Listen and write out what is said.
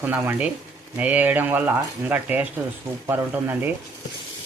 కుందామండి. నెయ్యి వేయడం వల్ల ఇంకా టేస్ట్ సూపర్ ఉంటుందండి.